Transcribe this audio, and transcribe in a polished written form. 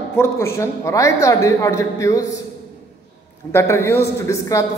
Fourth question, write the adjectives that are used to describe the